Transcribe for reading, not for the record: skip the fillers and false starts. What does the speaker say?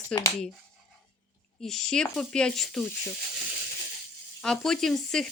Собі. І ще по 5 штучок. А потім з цих